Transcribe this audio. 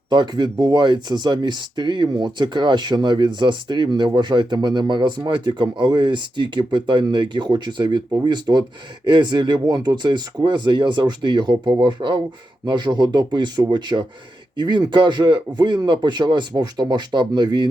Так відбувається замість стріму. Це краще навіть за стрім, не вважайте мене маразматиком, але стільки питань, на які хочеться відповісти. От Езі Лімонт, оцей Сквезе, я завжди його поважав, нашого дописувача. І він каже, винна почалась повномасштабна війна.